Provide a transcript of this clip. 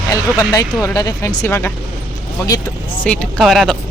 ಎಲ್ಲರೂ ಬಂದಾಯ್ತು, ಹೊರಡೋದೆ ಫ್ರೆಂಡ್ಸ್. ಇವಾಗ ಮುಗೀತು, ಸೀಟ್ ಕವರ್ ಅದು.